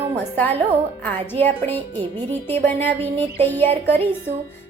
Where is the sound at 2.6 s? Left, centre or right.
Centre.